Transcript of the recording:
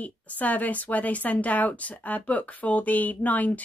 Service where they send out a book for the 9 to